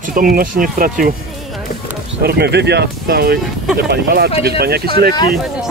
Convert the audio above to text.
Przytomności nie stracił. Robimy wywiad cały. Ile pani ma lat, czy bierze pani jakieś leki?